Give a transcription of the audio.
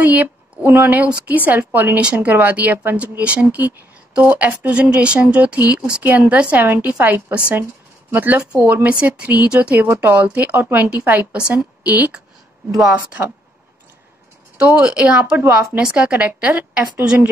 ये उन्होंने उसकी सेल्फ पॉलिनेशन करवा दी F1 generation की। तो F2 generation जो थी उसके अंदर 75% मतलब 4 में से 3 जो थे वो टॉल थे और 25% एक ड्वार्फ था। तो यहाँ पर ड्वार्फनेस का करेक्टर F2 generation.